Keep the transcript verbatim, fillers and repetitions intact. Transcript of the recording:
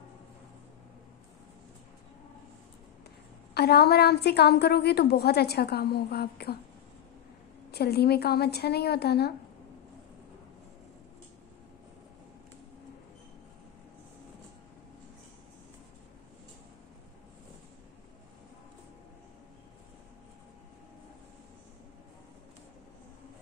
आराम आराम से काम करोगे तो बहुत अच्छा काम होगा आपका, जल्दी में काम अच्छा नहीं होता ना।